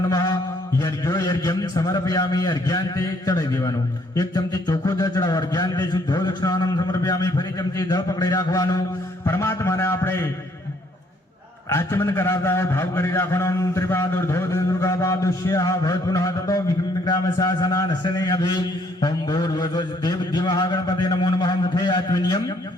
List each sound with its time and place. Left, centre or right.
0.8 s a man's voice: centre
11.7 s a man's voice: centre